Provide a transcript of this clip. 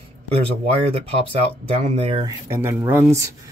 There's a wire that pops out down there and then runs.